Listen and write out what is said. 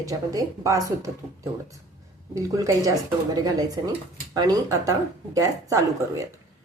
याच्यामध्ये बास होतं तूप तेवढंच, बिलकुल काही जास्त वगैरे घालायचं नाही. आणि आता गॅस चालू करूयात.